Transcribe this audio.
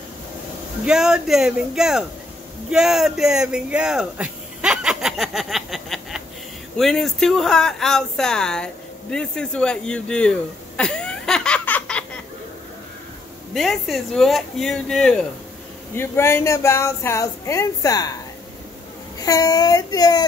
Go, Devin, go. Go, Devin, go. When it's too hot outside, this is what you do. This is what you do. You bring the bounce house inside. Hey, Devin.